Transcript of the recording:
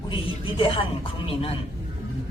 우리 위대한 국민은.